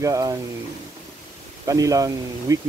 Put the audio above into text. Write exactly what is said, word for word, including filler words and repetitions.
Ang kanilang weakness.